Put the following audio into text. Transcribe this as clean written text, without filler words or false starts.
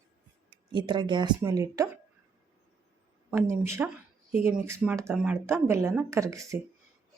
ಈ ಥರ ಗ್ಯಾಸ್ ಮೇಲಿಟ್ಟು ಒಂದು ನಿಮಿಷ ಹೀಗೆ ಮಿಕ್ಸ್ ಮಾಡ್ತಾ ಮಾಡ್ತಾ ಬೆಲ್ಲನ ಕರಗಿಸಿ.